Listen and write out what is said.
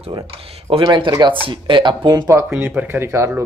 Ovviamente ragazzi è a pompa, quindi per caricarlo